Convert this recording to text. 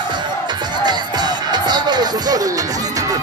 Dando los honores.